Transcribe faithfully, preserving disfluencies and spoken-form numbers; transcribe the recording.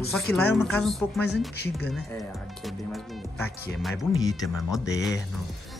Só que lá é uma casa um pouco mais antiga, né? É, aqui é bem mais bonito. Aqui é mais bonito, é mais moderno.